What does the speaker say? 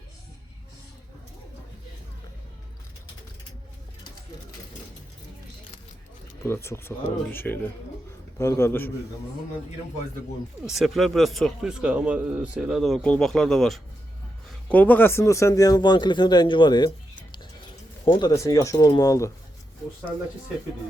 Bu da çox satılan bir şeydir. Bəli qardaşım. Bundan 20% də qoymuş. Seplər biraz çoxdur, amma şeylər də var, qolbaqlar da var. Qolbaq əslində o sən deyən Van Cleef'in rəngi var ya. Onun da desən yaşıl olmalıdır. O səndəki sepidir.